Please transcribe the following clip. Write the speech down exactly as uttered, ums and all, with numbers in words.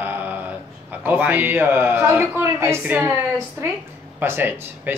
A coffee, uh, How you call this ice cream. uh, street? Passeig.